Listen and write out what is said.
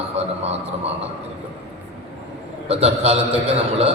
ആഹ്വാനം മാത്രമാണ് എനിക്കുള്ളത്. അപ്പം തൽക്കാലത്തേക്ക് നമ്മൾ.